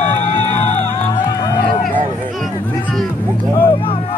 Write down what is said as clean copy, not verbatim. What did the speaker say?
I know Kyra had a little appreciate to get that motherfucker.